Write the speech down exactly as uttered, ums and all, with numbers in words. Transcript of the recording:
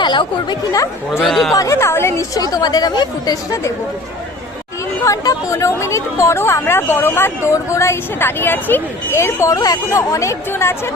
Allow করবে কিনা, যদি করে তাহলে নিশ্চয়ই তোমাদের আমি ফুটেজটা দেবো। তিন ঘন্টা পনেরো মিনিট পরও আমরা বড়মার দোরগোড়া এসে দাঁড়িয়ে আছি। এরপরও এখনো অনেকজন আছে।